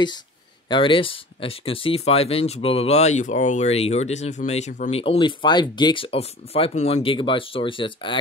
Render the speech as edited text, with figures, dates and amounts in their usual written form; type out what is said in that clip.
Here it is. As you can see, 5 inch, blah blah blah. You've already heard this information from me. Only 5 gigs of 5.1 gigabyte storage. That's